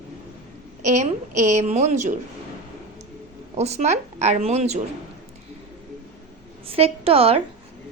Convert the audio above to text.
M A Manjur, Osman R Manjur. Sector.